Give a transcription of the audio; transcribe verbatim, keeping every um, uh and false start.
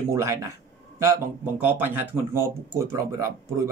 មូលហេតុណាស់បង្កបញ្ហាធ្ងន់ធ្ងរគួរប្រុងព្រួយ។